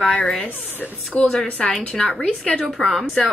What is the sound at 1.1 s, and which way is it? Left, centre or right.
Speech, left.